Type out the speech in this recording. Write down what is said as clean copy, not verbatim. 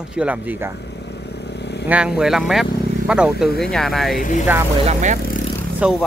chưa làm gì cả. Ngang 15 m, bắt đầu từ cái nhà này đi ra 15 m, sâu vào.